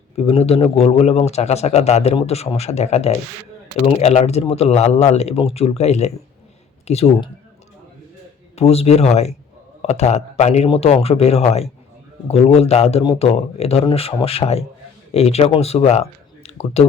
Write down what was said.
বিভিন্ন ধরনের গোল গোল এবং চাকা চাকা দাঁতের মতো সমস্যা দেখা দেয় এবং অ্যালার্জির মতো লাল লাল এবং চুলকাইলে কিছু পুঁজ বের হয়, অর্থাৎ পানির মতো অংশ বের হয়, গোল গোল দাঁতের মতো, এ ধরনের সমস্যায় এই ইট্রাকন সুবা গুরুত্বপূর্ণ।